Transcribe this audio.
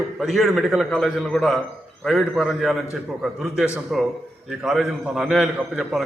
17 medical కాలేజీలను కూడా private పరం చేయాలని చెప్పి ఒక దురుద్దేశంతో ఈ కాలేజీలను తన అనుయాయులకు అప్పచెప్పాలని.